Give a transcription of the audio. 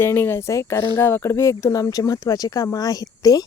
निघायचं आहे, कारण गावाकडे बी एक दोन आमचे महत्त्वाचे कामं आहेत ते.